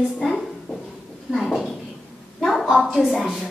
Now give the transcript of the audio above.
Less than 90 degree. Now obtuse angle.